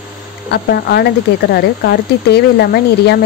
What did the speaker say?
அப்போ ஆனந்த் கேட்குறாரு, கார்த்தி தேவையில்லாமல் நீ ரியா